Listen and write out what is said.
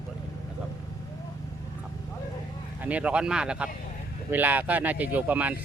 นะครับ ครับ อันนี้ร้อนมากแล้วครับ เวลาก็น่าจะอยู่ประมาณ